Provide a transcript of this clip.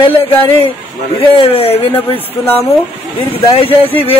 MLA కానీ ఇదే విన్నపిస్తున్నాము. దీనికి దయచేసి.